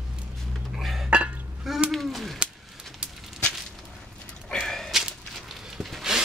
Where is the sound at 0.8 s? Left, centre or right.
Centre.